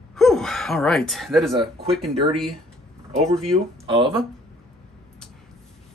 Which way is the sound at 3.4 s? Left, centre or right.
Centre.